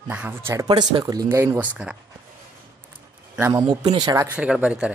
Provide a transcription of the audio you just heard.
ನಾವು ಚಡ್ಪಡಿಸ್ಬೇಕು ಲಿಂಗಯ್ಯನಿಗೋಸ್ಕರ. ನಮ್ಮ ಮುಪ್ಪಿನ ಷಡಾಕ್ಷರಿಗಳು ಬರೀತಾರೆ.